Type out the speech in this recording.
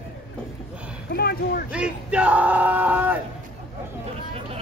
Come on, Torch. He's done!